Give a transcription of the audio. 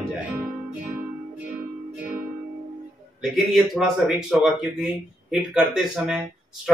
जाएंगे। लेकिन ये थोड़ा सा रिस्क होगा क्योंकि हिट करते समय।